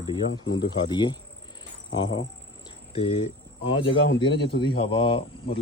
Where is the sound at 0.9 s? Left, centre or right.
Centre.